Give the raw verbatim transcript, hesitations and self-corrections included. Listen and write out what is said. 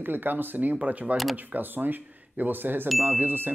Clicar no sininho para ativar as notificações e você receber um aviso sempre.